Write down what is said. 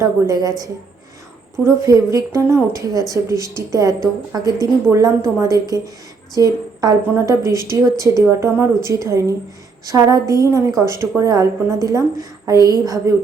গলে গেছে, পুরো ফেব্রিকটা না উঠে গেছে বৃষ্টিতে এত। আগের দিনই বললাম তোমাদেরকে যে আলপনাটা বৃষ্টি হচ্ছে, দেওয়াটা আমার উচিত হয়নি। সারা দিন আমি কষ্ট করে আলপনা দিলাম আর এইভাবে।